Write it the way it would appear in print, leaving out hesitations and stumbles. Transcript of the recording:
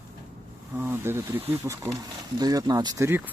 А, де тут рік випуску? 19 рік.